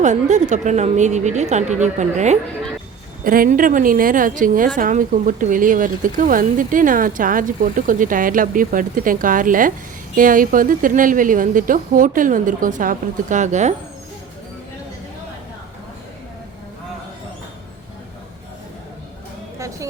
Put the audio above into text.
வந்ததுக்கப்புறம் நான் மீதி வீடியோ கண்டினியூ பண்ணுறேன். 2.5 மணி நேரம் ஆச்சுங்க சாமி கும்பிட்டு வெளியே வர்றதுக்கு. வந்துட்டு நான் சார்ஜ் போட்டு கொஞ்சம் டயர்டில் அப்படியே படுத்துட்டேன் காரில். இப்போ வந்து திருநெல்வேலி வந்துட்டோம். ஹோட்டல் வந்திருக்கோம் சாப்பிட்றதுக்காக.